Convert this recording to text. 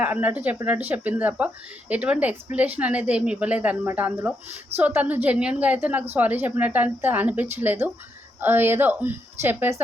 అన్నట్టు చెప్పినట్టు చెప్పింది తప్ప ఎటువంటి ఎక్స్ప్లెనేషన్ అనేది ఏమి ఇవ్వలేదు అనమాట అందులో. సో తను జెన్యున్గా అయితే నాకు సారీ చెప్పినట్టు అంత అనిపించలేదు. ఏదో చెప్పేస్తే.